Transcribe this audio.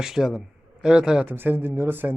Başlayalım. Evet hayatım, seni dinliyoruz. Sen.